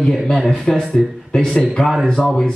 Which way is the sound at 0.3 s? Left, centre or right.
Centre.